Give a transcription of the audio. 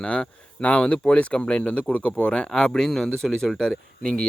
நான் வந்து police complaint வந்து கொடுக்க போகிறேன் அப்படின்னு வந்து சொல்லிட்டாரு. நீங்கள்.